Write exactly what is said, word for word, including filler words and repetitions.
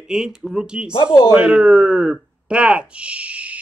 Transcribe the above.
Ink Rookie My boy. Sweater Patch.